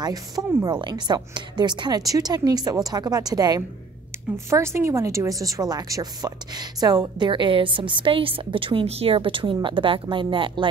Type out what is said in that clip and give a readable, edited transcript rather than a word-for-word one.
Foam rolling. So there's kind of two techniques that we'll talk about today. First thing you want to do is just relax your foot. So there is some space between here, between the back of my leg.